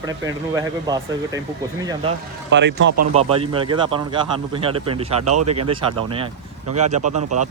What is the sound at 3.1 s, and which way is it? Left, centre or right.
Speech, centre.